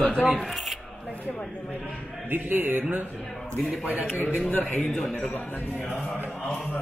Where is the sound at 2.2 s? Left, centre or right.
Right.